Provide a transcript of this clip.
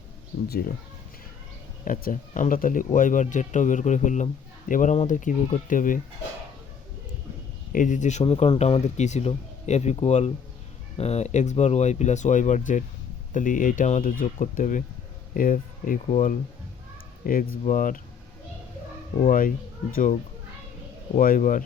0। আচ্ছা, আমরা তাহলে ওয়াই বার জেডটাও বের করে ফেললাম। এবার আমাদের কী বের করতে হবে? এই যে সমীকরণটা আমাদের কী ছিল? F equal X bar Y plus Y bar Z। তাহলে এইটা আমাদের যোগ করতে হবে, F equal X bar Y যোগ ওয়াই বার।